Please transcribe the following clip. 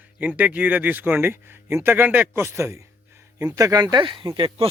Intake urea తీసుకోండి. ఇంతకంటే ఎక్కువ వస్తుంది, ఇంతకంటే ఇంకా ఎక్కువ.